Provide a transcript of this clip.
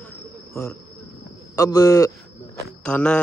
और अब थाने।